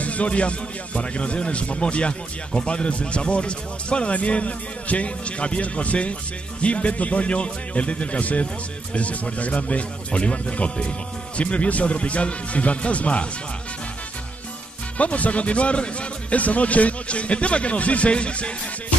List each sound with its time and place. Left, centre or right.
0.0 s a man's voice: left
15.0 s a man's voice: left